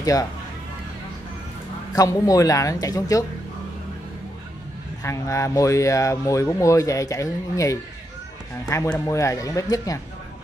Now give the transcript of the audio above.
Chưa? 040 là nó chạy xuống trước, thằng 10 10 40 chạy hướng nhì, thằng 20 50 là chạy xuống bếp nhất nha.